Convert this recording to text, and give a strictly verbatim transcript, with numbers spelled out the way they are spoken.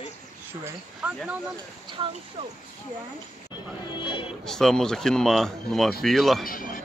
Ah, não, não, Changshou Quan. Estamos aqui numa, numa vila.